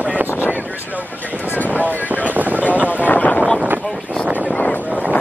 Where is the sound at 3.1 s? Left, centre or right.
Left.